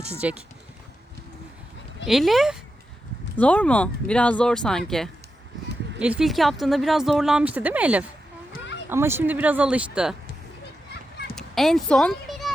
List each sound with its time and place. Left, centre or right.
0.2 s speech: centre
2.0 s speech: centre
11.3 s a sound: centre